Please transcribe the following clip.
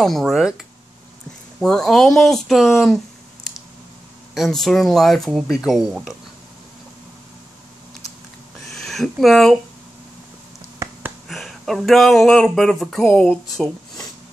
Rick. We're almost done, and soon life will be golden. Now, I've got a little bit of a cold, so.